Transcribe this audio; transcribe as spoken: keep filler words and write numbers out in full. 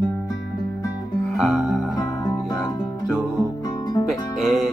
하얀 쪽배.